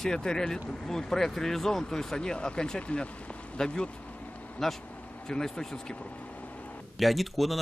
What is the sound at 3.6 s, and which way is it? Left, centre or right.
Vehicle, centre.